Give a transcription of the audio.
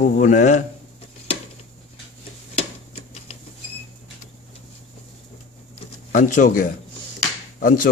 부분에 안쪽에.